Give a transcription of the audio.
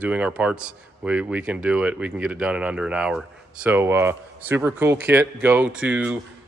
Doing our parts, we can do it. We can get it done in under an hour. So super cool kit. Go to